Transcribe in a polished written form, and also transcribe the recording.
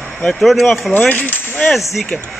Vai torneou a flange, não é zica.